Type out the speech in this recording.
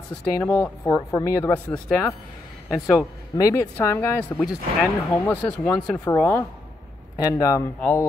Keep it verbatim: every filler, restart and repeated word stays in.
Sustainable for, for me or the rest of the staff. And so maybe it's time, guys, that we just end homelessness once and for all. And um, I'll